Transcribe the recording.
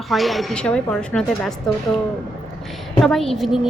হয় আর কি, সবাই পড়াশোনাতে ব্যস্ত, তো সবাই ইভিনিংয়ে।